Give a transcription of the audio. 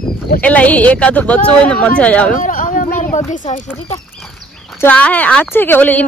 એટલે એ એકાદું બચ્ચું હોય ને મજા આવે. હવે અમારો બગીચો છે રીટા. જો આ હે, આ છે કે ઓલી.